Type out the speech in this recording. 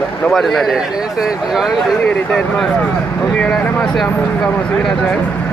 Nobody not there. They say the lady dead man. Come here like them I say I'm Munga must be that drive.